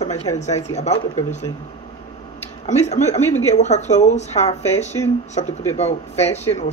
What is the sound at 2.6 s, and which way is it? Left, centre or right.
Speech, left.